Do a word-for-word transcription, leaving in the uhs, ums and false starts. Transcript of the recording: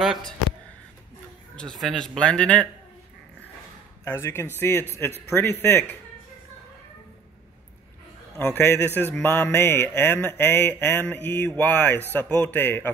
Just finished blending it. As you can see, it's it's pretty thick. Okay, this is Mamey, M A M E Y, Sapote.